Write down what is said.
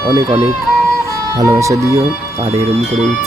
অনেক অনেক ভালোবাসা দিও। আর এরম করে।